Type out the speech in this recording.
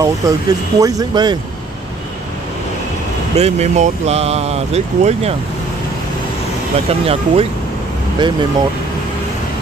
Từ cái cuối dãy B, B11 là dãy cuối nha, là căn nhà cuối B11.